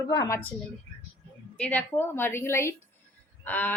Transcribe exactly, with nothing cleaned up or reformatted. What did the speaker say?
আমার চ্যানেলে। এই দেখো আমার রিং লাইট। আর।